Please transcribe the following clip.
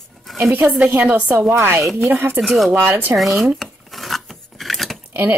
And because the handle is so wide, you don't have to do a lot of turning. And